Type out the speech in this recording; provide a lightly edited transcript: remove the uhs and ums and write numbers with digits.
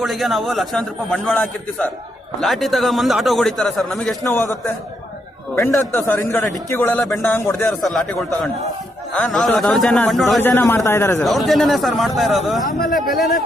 ಗಳಿಗೆ ನಾವು ಲಕ್ಷಾಂತರ ರೂಪಾಯಿ ಬಂಡವಾಳ ಹಾಕಿರ್ತೀವಿ ಸರ್. ಲಾಠಿ ತಗೊಂಬಂದು ಆಟೋ ಹೊಡಿತಾರೆ ಸರ್. ನಮಗೆ ಎಷ್ಟು ನೋವಾಗುತ್ತೆ? ಬೆಂಡ್ ಆಗ್ತಾವ ಸರ್. ಹಿಂದ್ಗಡೆ ಡಿಕ್ಕಿಗಳೆಲ್ಲ ಬೆಂಡ ಹಂಗ್ ಹೊಡೆದಾರ ಸರ್ ಲಾಠಿಗಳು ತಗೊಂಡು. ನಾವು ಲಕ್ಷಾಂತರ ರೂಪಾಯಿ ಬಂಡವಾಳ ದೌರ್ಜನ್ಯ ಮಾಡ್ತಾ ಇದ್ದಾರೆ ಸರ್. ದೌರ್ಜನ್ಯನೇ ಸರ್ ಮಾಡ್ತಾ ಇರೋದು.